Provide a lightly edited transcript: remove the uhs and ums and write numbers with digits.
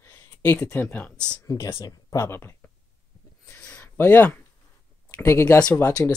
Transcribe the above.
8 to 10 pounds, I'm guessing, probably. But yeah, thank you guys for watching this.